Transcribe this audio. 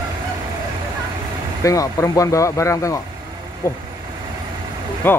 Tengok perempuan bawa barang, tengok. Oh. Oh.